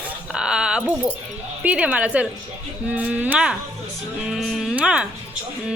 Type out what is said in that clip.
बुबू P दे मला, चल. म्वा. म्वा.